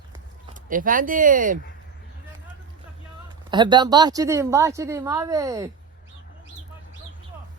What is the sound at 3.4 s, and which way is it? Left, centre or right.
A woman's voice, centre.